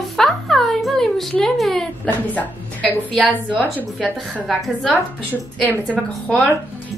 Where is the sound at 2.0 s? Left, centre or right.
Left.